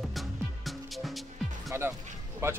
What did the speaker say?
Madam,